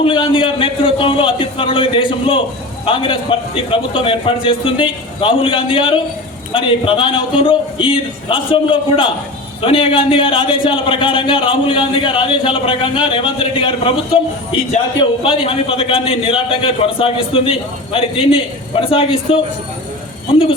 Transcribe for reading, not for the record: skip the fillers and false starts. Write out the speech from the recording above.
గాంధీ గారి నేతృత్వంలో అతి త్వరలో ఈ దేశంలో కాంగ్రెస్ పార్టీ ప్రభుత్వం ఏర్పాటు చేస్తుంది. రాహుల్ గాంధీ గారు మరి ప్రధాని అవుతున్నారు. ఈ రాష్ట్రంలో కూడా సోనియా గాంధీ గారి ఆదేశాల ప్రకారంగా, రాహుల్ గాంధీ గారి ఆదేశాల ప్రకారంగా రేవంత్ రెడ్డి గారి ప్రభుత్వం ఈ జాతీయ ఉపాధి హామీ పథకాన్ని నిరాటంగా కొనసాగిస్తుంది. మరి దీన్ని కొనసాగిస్తూ ముందుకు.